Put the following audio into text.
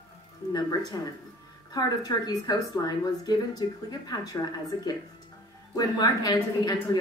Number 10. Part of Turkey's coastline was given to Cleopatra as a gift. When Mark Antony and